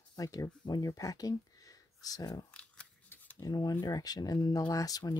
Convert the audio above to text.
like when you're packing. So in one direction, and then the last one.